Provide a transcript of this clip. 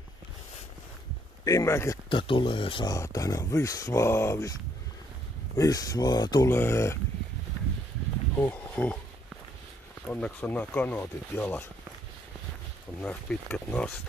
Imäkettä tulee, saatana. Visvaa, visvaa tulee. Huhhuh. Onneksi on nämä kanootit jalas. On nämä pitkät nastat.